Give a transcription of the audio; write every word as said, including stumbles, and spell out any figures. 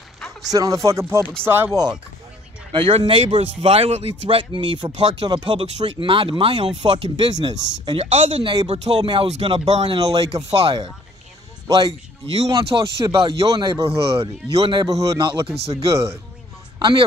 Sitting on the fucking public sidewalk. Now, your neighbors violently threatened me for parking on a public street and minding my own fucking business. And your other neighbor told me I was gonna burn in a lake of fire. Like, you wanna talk shit about your neighborhood, your neighborhood not looking so good. I'm here.